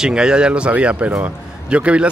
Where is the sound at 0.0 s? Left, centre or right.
Centre.